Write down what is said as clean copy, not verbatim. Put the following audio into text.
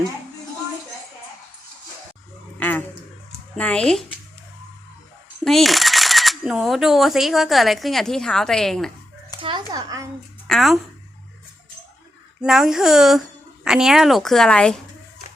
อ่ะ ไหน นี่ หนูดูซิว่าเกิดอะไรขึ้นกับที่เท้าตัวเองน่ะ เท้าสองอัน เอ้า แล้วคือ อันเนี้ยลูกคืออะไร